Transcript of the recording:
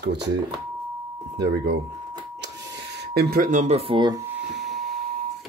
Go to, there we go. Input number 4.